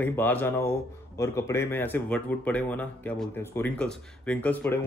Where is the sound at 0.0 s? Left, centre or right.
Centre.